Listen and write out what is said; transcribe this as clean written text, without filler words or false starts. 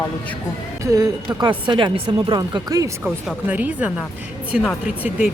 Паличку. Така салямі самобранка київська, ось так нарізана. Ціна 39.